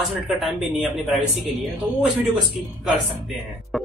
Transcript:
5 minute का time भी नहीं है अपनी प्राइवेसी के लिए, तो वो इस वीडियो को स्किप कर सकते हैं।